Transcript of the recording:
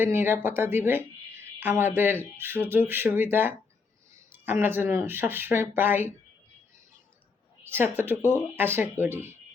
নিরাপত্তা দিবে, আমাদের সুযোগ সুবিধা আমরা যেন সবসময় পাই, সেতটুকু আশা করি।